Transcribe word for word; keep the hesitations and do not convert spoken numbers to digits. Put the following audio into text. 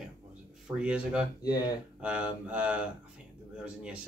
What was it, three years ago? Yeah. Um, uh, I think that was in year.